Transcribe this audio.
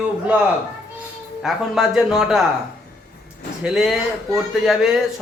Blog. এখন বাজছে 9টা। ছেলে পড়তে যাবে।